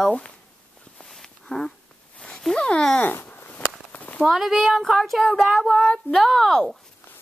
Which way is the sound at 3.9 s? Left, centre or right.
Left.